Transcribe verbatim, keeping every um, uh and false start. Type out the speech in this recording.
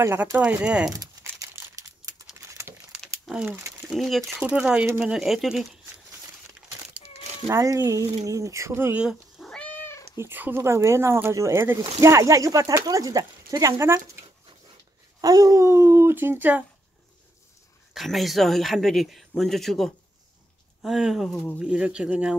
빨리 나갔다 와야 돼. 아유, 이게 추루라 이러면은 애들이 난리. 이, 이 추루, 이거 이 추루가 왜 나와가지고 애들이, 야, 야, 이거 봐, 다 떨어진다. 저리 안 가나? 아유, 진짜. 가만히 있어. 한별이 먼저 죽어. 아유, 이렇게 그냥.